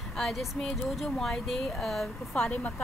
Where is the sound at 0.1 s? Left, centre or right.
Centre.